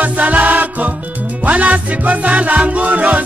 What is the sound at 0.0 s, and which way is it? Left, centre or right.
Music, right.